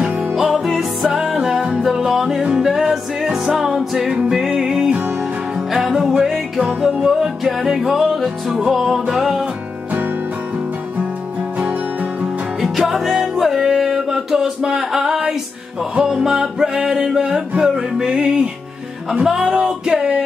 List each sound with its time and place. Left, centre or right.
0.0 s music: centre
6.6 s music: right
7.4 s music: centre
12.6 s music: centre
19.3 s music: right